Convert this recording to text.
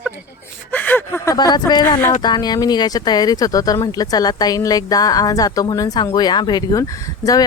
बराच वेळ झाला होता आणि आम्ही निघायच्या तयारीत होतो, तर म्हटलं चला ताईंला एकदा जातो म्हणून सांगूया, भेट घेऊन जाऊया.